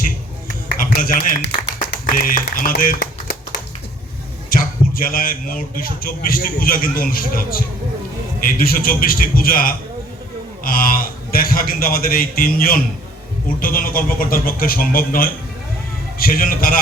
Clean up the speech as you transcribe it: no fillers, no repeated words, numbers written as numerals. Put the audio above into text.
আপনারা জানেন যে আমাদের চাঁদপুর জেলায় মোট 224টি পূজা কিন্তু অনুষ্ঠিত হচ্ছে। এই 224টি পূজা দেখা কিন্তু আমাদের এই তিনজন ঊর্ধ্বতন কর্মকর্তার পক্ষে সম্ভব নয়। সেজন্য তারা।